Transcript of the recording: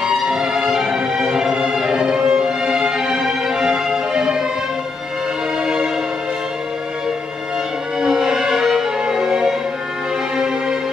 (no speech)